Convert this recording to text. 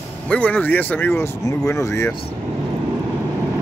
Muy buenos días, amigos, muy buenos días.